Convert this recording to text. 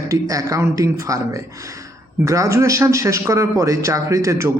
একটি অ্যাকাউন্টিং ফার্মে। গ্রাজুয়েশন শেষ করার পরে চাকরিতে যোগ।